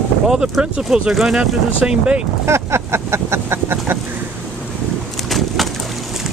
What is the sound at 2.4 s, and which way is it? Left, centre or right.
Vehicle, right.